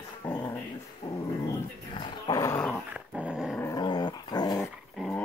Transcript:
(no speech)